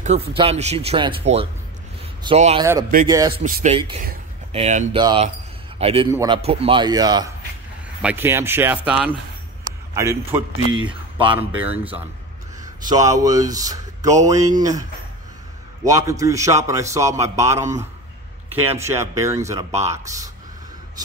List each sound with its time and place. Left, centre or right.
0.0 s a man's voice: right
3.4 s a man's voice: right
11.3 s a man's voice: centre